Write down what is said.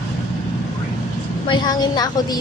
May hangin na ako dito.